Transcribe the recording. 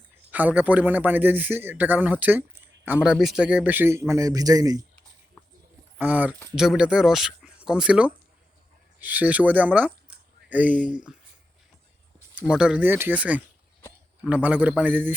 হালকা পরিমাণে পানি দিয়ে দিছি। একটা কারণ হচ্ছে আমরা বীজটাকে বেশি মানে ভিজাই নেই, আর জমিটাতে রস কম ছিল, সেই সুবাদে আমরা এই মোটর দিয়ে, ঠিক আছে, আমরা ভালো করে পানি দিয়ে দিচ্ছি।